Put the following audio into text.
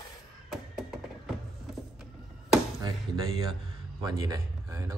Đây thì đây các bạn nhìn này. Đấy, nó.